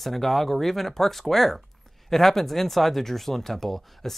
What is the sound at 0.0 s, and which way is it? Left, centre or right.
Speech, centre.